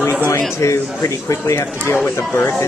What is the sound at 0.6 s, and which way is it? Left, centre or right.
Speech, left.